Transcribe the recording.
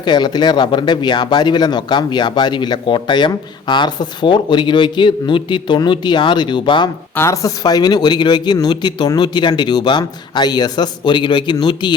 കേരളത്തിലെ റബ്ബറിന്റെ വ്യാപാരി വില നോക്കാം. വ്യാപാരി വില കോട്ടയം RSS 4 ഒരു കിലോയ്ക്ക് 196 രൂപ. RSS 5-ന് ഒരു കിലോയ്ക്ക് 192 രൂപ. ISS ഒരു കിലോയ്ക്ക് നൂറ്റി